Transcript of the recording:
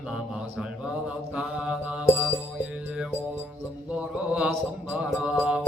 나마살바나타 나마노이제 옴 섬보로 삼바라.